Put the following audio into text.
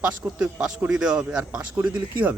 পাশ করিয়ে দেওয়া হবে। আর পাশ করিয়ে দিলে কী হবে?